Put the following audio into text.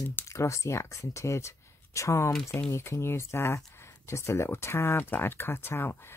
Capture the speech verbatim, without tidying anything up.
Glossy accented charm thing you can use there. Just a little tab that I'd cut out.